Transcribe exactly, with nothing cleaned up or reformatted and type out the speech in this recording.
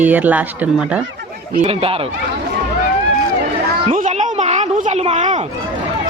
Year last అనమాట. అంటారు. నువ్వు చల్లవు మా, నువ్వు చల్లు మా.